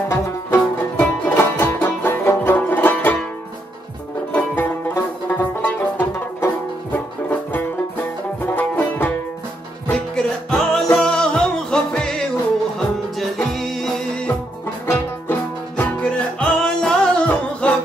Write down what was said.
ذکر اعلیٰ ہم خفی و ہم جلی، ذکر اعلیٰ ہم۔